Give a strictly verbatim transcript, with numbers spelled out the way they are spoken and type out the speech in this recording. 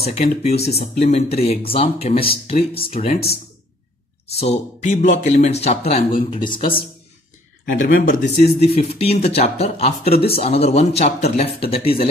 Second P U C supplementary exam chemistry students. So P block elements chapter I am going to discuss. And remember, this is the fifteenth chapter. After this, another one chapter left, that is